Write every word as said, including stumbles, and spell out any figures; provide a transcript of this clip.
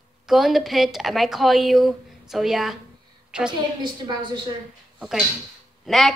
Go in the pit. I might call you. So yeah, trust me. Okay, Mister Bowser, sir. Okay. Next.